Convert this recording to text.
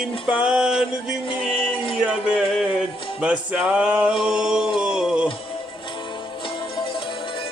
Πανδημία δεν μασάω.